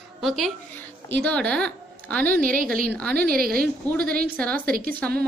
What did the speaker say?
Okay, இதோட அணு நிறைகளின் கூடுதலின் சராசரிக்கு சமம்.